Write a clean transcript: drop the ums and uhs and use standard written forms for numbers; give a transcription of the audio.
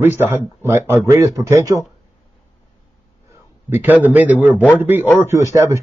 Reach our greatest potential, become the men that we were born to be, or to establish